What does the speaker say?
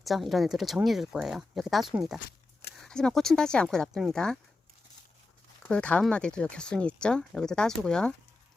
이런 애들을 정리해 줄 거예요. 이렇게 따줍니다. 하지만 꽃은 따지 않고 놔둡니다. 그 다음 마디도 여기 겨순이 있죠? 여기도 따주고요.